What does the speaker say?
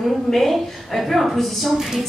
Mais un peu en position critique.